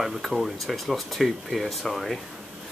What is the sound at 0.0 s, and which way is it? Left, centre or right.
Speech, centre.